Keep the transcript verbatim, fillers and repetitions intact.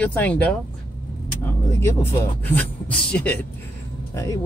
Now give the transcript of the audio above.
Your thing, dog. I don't really give a fuck. Shit. Hey.